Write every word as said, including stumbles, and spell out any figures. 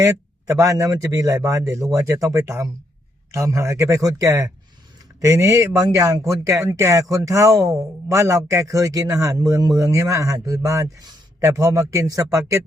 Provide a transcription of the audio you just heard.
ตรแต่บ้านนั้นมันจะมีหลายบ้านเดี๋ยวลุงว่าจะต้องไปตาม ตามหาแกไปคนแก่ ทีนี้บางอย่างคนแก่คนแก่คนเฒ่าบ้านเราแกเคยกินอาหารเมืองเมืองใช่ไหมอาหารพื้นบ้าน แต่พอมากินสปาเกต